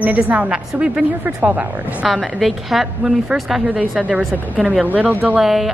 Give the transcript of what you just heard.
And it is now night, so we've been here for 12 hours. When we first got here, they said there was like gonna be a little delay.